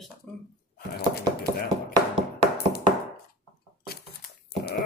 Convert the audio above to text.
Something. I don't think I'd get that lucky.